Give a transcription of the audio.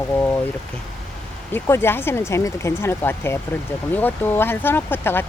이렇게 잎꽂이 하시는 재미도 괜찮을 것 같아요. 브론즈금 이것도 한 서너 포트.